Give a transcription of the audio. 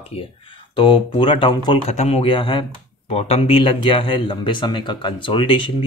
है। तो पूरा डाउनफॉल ख़त्म हो गया है, बॉटम भी लग गया है, लंबे समय का कंसोलिडेशन भी।